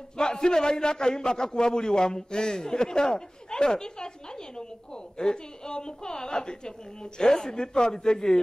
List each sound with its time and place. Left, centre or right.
0.2 s a man's voice: left
5.1 s a man's voice: left